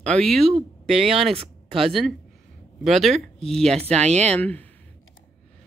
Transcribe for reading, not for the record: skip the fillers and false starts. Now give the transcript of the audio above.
Are you Baryonyx's cousin? Brother? Yes, I am.